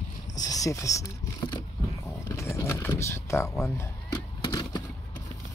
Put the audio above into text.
Let's just see if it's... Oh, that goes with that one.